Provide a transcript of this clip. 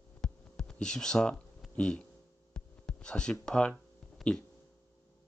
24, 2, 48, 1.